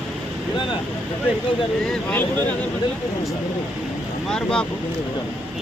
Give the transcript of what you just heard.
Kumar Babu.